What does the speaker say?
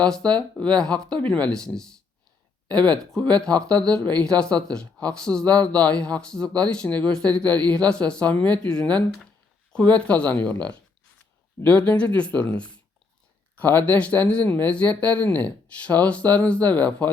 İhlasta ve hakta bilmelisiniz. Evet, kuvvet haktadır ve ihlastadır. Haksızlar dahi haksızlıkları içinde gösterdikleri ihlas ve samimiyet yüzünden kuvvet kazanıyorlar. Dördüncü düsturunuz. Kardeşlerinizin meziyetlerini şahıslarınızda ve